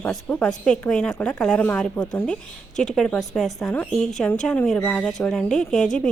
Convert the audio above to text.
పసుపు ఎక్కువైనా కూడా కలర్ మారిపోతుంది. చిటికెడు పసుపు వేస్తాను. ఈ చెంచాను మీరు బాగా చూడండి. కేజీ.